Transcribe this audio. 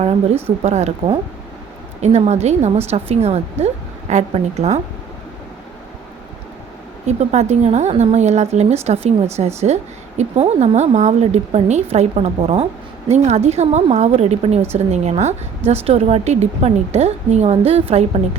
பழம்பொரி சூப்பராக இருக்கும். இந்த மாதிரி நம்ம ஸ்டஃபிங்கை வந்து ஆட் பண்ணிக்கலாம். இப்போ பார்த்திங்கன்னா நம்ம எல்லாத்துலேயுமே ஸ்டஃபிங் வச்சாச்சு. இப்போது நம்ம மாவில் டிப் பண்ணி ஃப்ரை பண்ண போகிறோம். நீங்கள் அதிகமாக மாவு ரெடி பண்ணி வச்சுருந்தீங்கன்னா ஜஸ்ட் ஒரு வாட்டி டிப் பண்ணிவிட்டு நீங்கள் வந்து ஃப்ரை பண்ணிக்கலாம்.